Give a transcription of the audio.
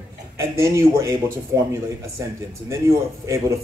And then you were able to formulate a sentence, and then you were able to